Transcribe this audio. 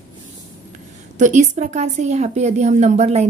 तो इस प्रकार से यहाँ पे यदि हम नंबर लाइन।